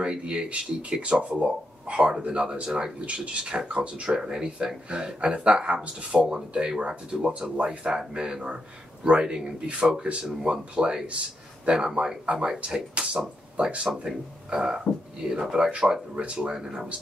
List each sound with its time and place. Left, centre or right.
0.0 s speech: right
14.1 s speech: centre
14.5 s speech: right